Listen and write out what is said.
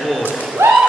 Award.